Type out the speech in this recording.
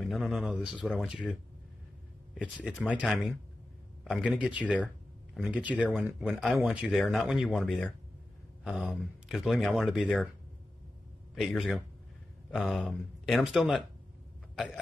No, no, no, no. This is what I want you to do. It's my timing. I'm going to get you there. I'm going to get you there when I want you there, not when you want to be there. Because believe me, I wanted to be there 8 years ago. And I'm still not,